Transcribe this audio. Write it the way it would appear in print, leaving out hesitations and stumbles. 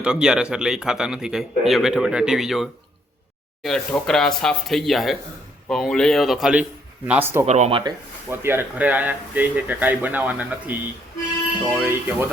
તો 11 હશે એટલે એ ખાતા નથી કંઈ. એ બેઠા બેઠા ટીવી જોવે. અત્યારે ઢોકરા સાફ થઈ ગયા છે, પણ હું લઈ આવ્યો તો ખાલી નાસ્તો કરવા માટે. તો અત્યારે ઘરે અહીંયા કહે છે કે કાંઈ બનાવવાના નથી, તો હવે એ કે.